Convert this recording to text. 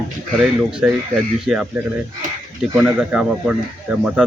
खरे लोकशाही त्या दिवशी आपल्याकडे टिकवण्याचं काम आपण त्या मता.